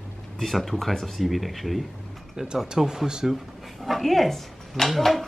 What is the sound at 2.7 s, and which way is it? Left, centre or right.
Speech, centre.